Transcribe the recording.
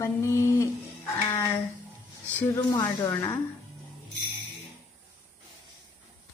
ಬನ್ನಿ ಶುರು ಮಾಡೋಣ.